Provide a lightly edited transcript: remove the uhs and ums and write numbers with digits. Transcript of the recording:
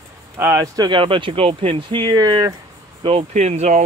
I still got a bunch of gold pins here, gold pins all